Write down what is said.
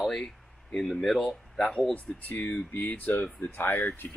In the middle. That holds the two beads of the tire together.